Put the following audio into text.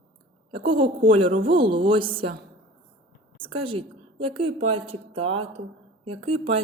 Якого кольору волосся? Скажіть, який пальчик тату, який пальчик